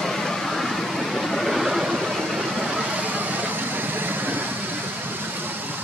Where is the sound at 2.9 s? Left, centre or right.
Right.